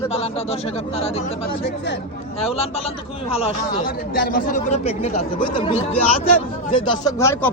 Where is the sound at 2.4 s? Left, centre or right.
Centre.